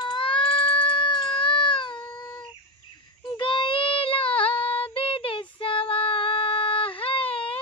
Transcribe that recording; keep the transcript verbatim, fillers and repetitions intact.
गईला विदेशवा है।